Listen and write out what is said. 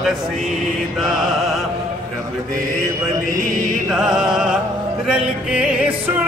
कसीदा रब दे वली दा रल के सुन।